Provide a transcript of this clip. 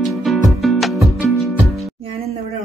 ഞാനിന്നിവിടെ